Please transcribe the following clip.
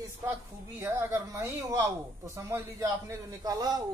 इसका खूबी है, अगर नहीं हुआ वो तो समझ लीजिए आपने जो निकाला।